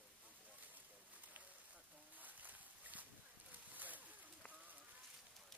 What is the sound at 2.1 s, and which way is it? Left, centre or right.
Boat, right.